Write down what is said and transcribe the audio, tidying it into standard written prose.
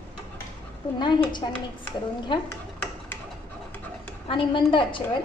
पुन्हा हे छान मिक्स करून घ्या आणि मंद आचेवर.